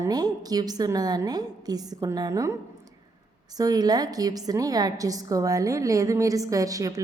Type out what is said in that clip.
Cubes ఉన్నదాన్ని తీసుకున్నాను. So ఇలా క్యూబ్స్ని యాడ్ చేసుకోవాలి. లేదు మీరు స్క్వేర్ షేప్లో.